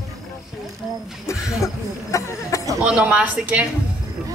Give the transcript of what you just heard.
Ονομάστηκε.